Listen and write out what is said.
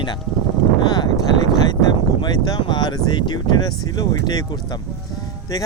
না। হ্যাঁ, খালি খাইতাম, ঘুমাইতাম, আর যেই ডিউটিটা ছিল ওইটাই করতাম। তো।